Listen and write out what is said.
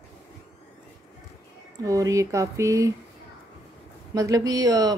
और ये काफ़ी मतलब कि।